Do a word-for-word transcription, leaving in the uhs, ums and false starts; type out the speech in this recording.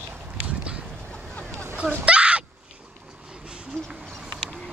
¡Cortá!